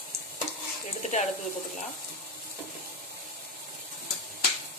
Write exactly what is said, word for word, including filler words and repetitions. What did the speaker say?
எடுத்துட்டு அடுத்தது போட்டுக்கலாம்.